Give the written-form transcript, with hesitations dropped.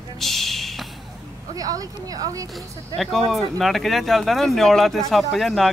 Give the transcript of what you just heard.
Okay, Ollie, can you sit there? اک اوہ ناٹک جیہا چلدا نا، نیولا تے سپ جاں۔